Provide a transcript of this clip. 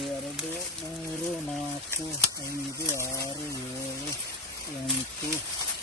2, 3, 4, 5, 6, 7, 8.